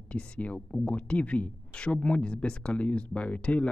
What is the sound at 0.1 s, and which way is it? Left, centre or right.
Speech, left.